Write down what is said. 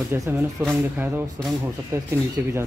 और जैसे मैंने सुरंग दिखाया था, वो सुरंग हो सकता है इसके नीचे भी जाती।